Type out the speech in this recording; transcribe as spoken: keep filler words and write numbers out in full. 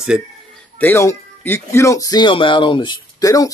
That they don't, you, you don't see them out on the, they don't.